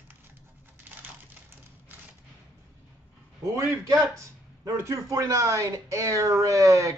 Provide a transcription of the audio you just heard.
We've got number 249, Eric